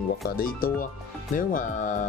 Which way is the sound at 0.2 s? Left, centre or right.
Left.